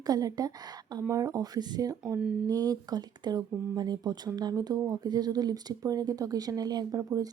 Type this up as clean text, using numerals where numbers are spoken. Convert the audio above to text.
কালারটা আমার অফিসের অনেক কলিগদেরও মানে পছন্দ। আমি তো অফিসে শুধু লিপস্টিক পরে না, কিন্তু অকেশনালি একবার পরেছিলাম।